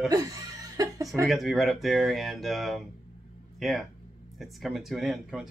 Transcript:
So we got to be right up there, and yeah, it's coming to an end. Coming to